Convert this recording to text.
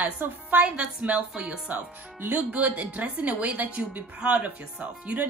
So find that smell for yourself. Look good, dress in a way that you'll be proud of yourself. You don't